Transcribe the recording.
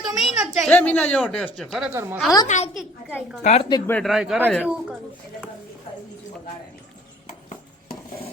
તો મેં જ જાય. સેમ એના જેવો ટેસ્ટ છે, ખરેખર મસ્ત. હવે કાર્તિક ટ્રાય કરું. કાર્તિકભાઈ ટ્રાય કરે છે. પછી હું કરું.